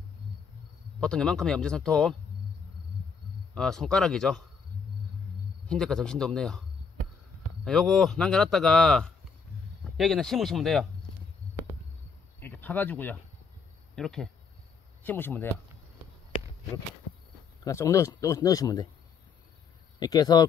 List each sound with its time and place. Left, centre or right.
1.0 s speech: centre
3.5 s speech: centre
5.7 s speech: centre
7.6 s speech: centre
12.4 s insect: centre
13.9 s speech: centre
17.6 s speech: centre
20.0 s speech: centre